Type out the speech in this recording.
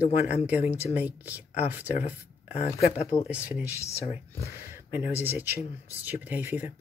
The one I'm going to make after Crabapple is finished. Sorry, my nose is itching. Stupid hay fever.